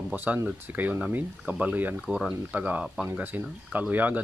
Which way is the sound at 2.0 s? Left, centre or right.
Centre.